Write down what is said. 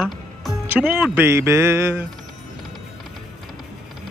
Two more, baby.